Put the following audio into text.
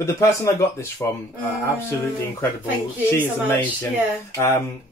But the person I got this from, absolutely incredible. She Thank you so is much. amazing. Yeah.